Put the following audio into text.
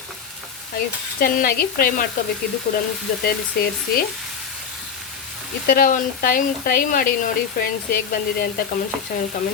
ಹಾಗೆ ಚೆನ್ನಾಗಿ ಫ್ರೈ ಮಾಡ್ಕೋಬೇಕು ಇದು ಕೂಡ ಜೊತೆಯಲ್ಲಿ ಸೇರಿಸಿ. ಈ ಥರ ಒಂದು ಟೈಮ್ ಟ್ರೈ ಮಾಡಿ ನೋಡಿ ಫ್ರೆಂಡ್ಸ್, ಹೇಗೆ ಬಂದಿದೆ ಅಂತ ಕಮೆಂಟ್ ಸೆಕ್ಷನಲ್ಲಿ ಕಮೆಂಟ್.